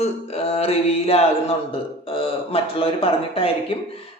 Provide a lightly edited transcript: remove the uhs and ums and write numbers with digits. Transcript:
റിവീലാകുന്നുണ്ട്. മറ്റുള്ളവർ പറഞ്ഞിട്ടായിരിക്കും.